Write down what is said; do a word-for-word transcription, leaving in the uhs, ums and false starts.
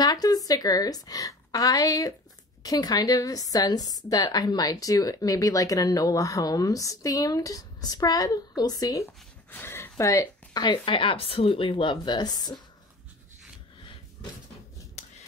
Back to the stickers. I can kind of sense that I might do maybe like an Enola Holmes themed spread. We'll see. But I, I absolutely love this.